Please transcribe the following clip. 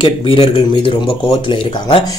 Cricket வீரர்கள் மீது ரொம்ப கோவத்தில் இருக்காங்க.